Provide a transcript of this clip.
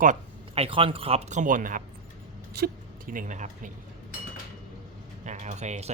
กดไอคอน crop ข้างบนนะครับ ชึบทีหนึ่งนะครับนี่ โอเค